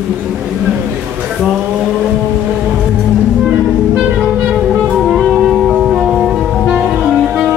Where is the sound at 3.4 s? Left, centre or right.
Centre.